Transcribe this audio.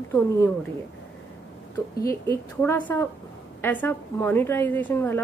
तो नहीं हो रही है। तो ये एक थोड़ा सा ऐसा मोनेटाइजेशन वाला।